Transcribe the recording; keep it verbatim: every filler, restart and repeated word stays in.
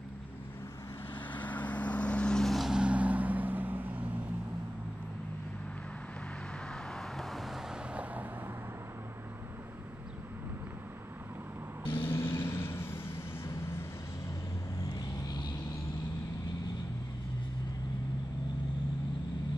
(no speech)